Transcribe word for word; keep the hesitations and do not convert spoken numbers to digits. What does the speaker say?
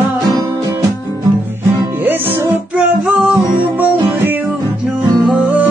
येशू प्रभु बौरी उठ्नुभयो।